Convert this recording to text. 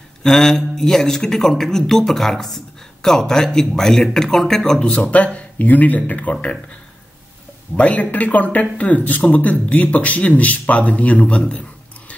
ये executive contract भी दो प्रकार का होता है, एक बायलैटरल कॉन्ट्रैक्ट और दूसरा होता है unilateral contract. Bilateral contract जिसको बोलते हैं द्विपक्षीय निष्पादनीय अनुबंध।